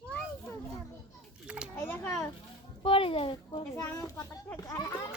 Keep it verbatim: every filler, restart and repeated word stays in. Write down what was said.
এই দেখো, পড়ে যাবে। দেখো আমার কতটা গালা।